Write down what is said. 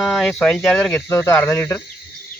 हे soil charger घेतलं होतं अर्धा लिटर.